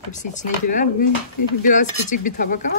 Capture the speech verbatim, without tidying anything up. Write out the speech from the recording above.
Hepsi içine girer mi? Biraz küçük bir tabak ama.